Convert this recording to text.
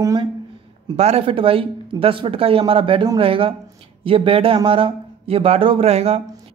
में 12 feet by 10 feet का ये हमारा बेडरूम रहेगा। ये बेड है हमारा, ये वार्डरोब रहेगा।